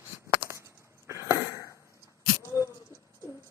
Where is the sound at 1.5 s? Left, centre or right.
Left.